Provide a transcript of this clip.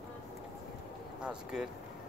That was good.